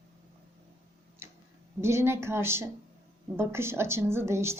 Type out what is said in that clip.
Birine karşı bakış açınızı değiştirin.